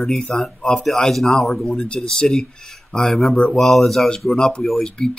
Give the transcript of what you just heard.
Off the Eisenhower going into the city. I remember it well as I was growing up. We always beeped.